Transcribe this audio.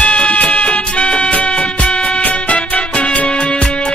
(no speech)